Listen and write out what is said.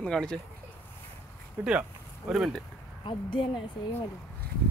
ഒന്ന് കാണിച്ചേ. കിട്ടിയോ? ഒരു മിനിറ്റ്. അത് തന്നെ സെയിം അല്ലേ.